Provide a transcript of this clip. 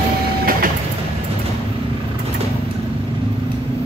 (no speech)